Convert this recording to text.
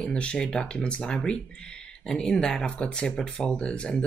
In the shared documents library, and in that I've got separate folders, and